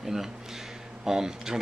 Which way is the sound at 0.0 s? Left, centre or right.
Centre.